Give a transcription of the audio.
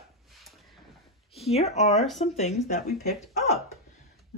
Here are some things that we picked up.